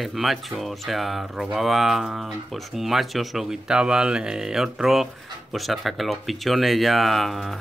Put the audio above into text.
Macho, o sea, robaban pues un macho, se lo quitaban, otro, pues hasta que los pichones ya.